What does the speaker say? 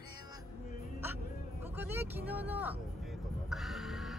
あ、ここね、昨日の。そう、ゲートが。